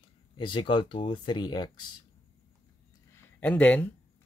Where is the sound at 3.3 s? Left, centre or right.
Centre.